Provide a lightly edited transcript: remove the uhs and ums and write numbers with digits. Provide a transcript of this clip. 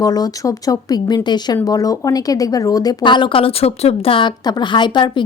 বলো, ছোপ ছোপ পিগমেন্টেশন বলো, অনেকে দেখবে রোদে কালো কালো ছোপ ছোপ দাগ, তারপর হাইপার।